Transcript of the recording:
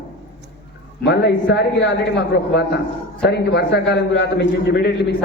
మళ్ళీ ఈసారి ఆల్రెడీ మాకు రోహ వాతా. సరే, ఇంక వర్షాకాలం గిర आता మీకు ఇమీడియట్లీ మీకు.